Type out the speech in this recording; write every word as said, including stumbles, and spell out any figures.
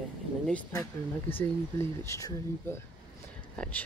In a newspaper, a magazine, you believe it's true, but actually.